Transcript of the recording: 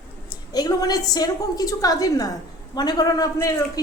এগুলো মানে সেরকম কিছু কাজের না, মনে করুন আপনার।